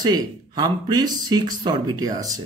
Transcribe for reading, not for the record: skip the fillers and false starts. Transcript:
Humphreys sixth অরবিটে আসে।